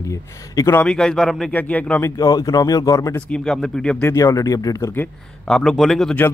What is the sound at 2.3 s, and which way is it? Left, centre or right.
Speech, left.